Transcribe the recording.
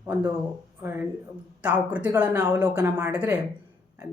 ಒಂದು ತಾವು ಕೃತಿಗಳನ್ನು ಅವಲೋಕನ ಮಾಡಿದರೆ.